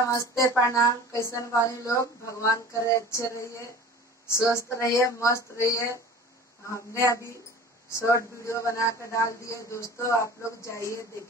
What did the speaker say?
नमस्ते, प्रणाम। कैसन बानी लोग? भगवान करे अच्छे रहिए, स्वस्थ रहिए, मस्त रहिए। हमने अभी शॉर्ट वीडियो बना कर डाल दिए दोस्तों, आप लोग जाइए देखिए।